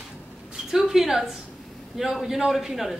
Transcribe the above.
Two peanuts. You know what a peanut is.